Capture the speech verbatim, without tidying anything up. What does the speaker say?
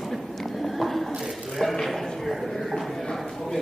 Okay, so we have a here.